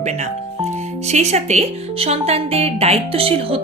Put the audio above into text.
না। সেই সাথে সন্তানদের দায়িত্বশীল।